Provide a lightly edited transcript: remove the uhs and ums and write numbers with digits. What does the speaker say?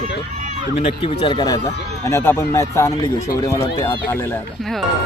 शकतो. तुम्ही नक्की विचार करायचा. आणि आता आपण मॅचचा आनंद घेऊ. शौर्य मला वाटतं आत आलेला आहे आता. हो.